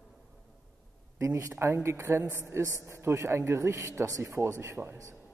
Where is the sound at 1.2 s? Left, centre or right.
Right.